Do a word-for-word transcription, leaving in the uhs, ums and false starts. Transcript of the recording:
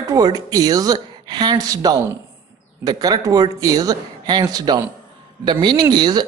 Word is hands down. The correct word is hands down. The meaning is.